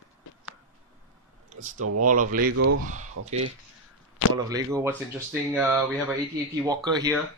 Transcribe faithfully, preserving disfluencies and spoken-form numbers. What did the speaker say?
It's the wall of Lego. Okay, wall of Lego. What's interesting, uh, we have an A T A T walker here.